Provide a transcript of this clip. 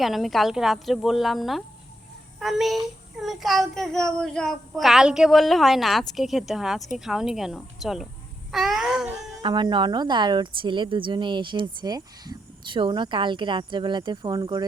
কেন? আমি কালকে রাত্রে বললাম না? আমি কালকে খাবো সব। কালকে বললে হয় না, আজকে খেতে হয়। আজকে খাওনি কেন? চলো। আমার ননদ আর ওর ছেলে দুজনে এসেছে। সৌনক কালকে রাত্রেবেলাতে ফোন করে।